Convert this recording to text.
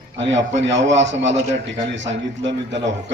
आणि आपण यावं असं मला त्या ठिकाणी सांगितलं. मी त्याला होकार.